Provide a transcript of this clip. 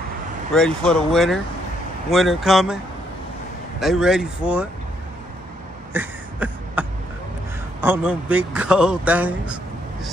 Ready for the winter. Winter coming. They ready for it. On them big gold things.